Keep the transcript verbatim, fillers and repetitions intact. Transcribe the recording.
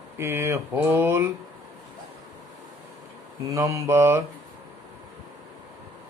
A whole number.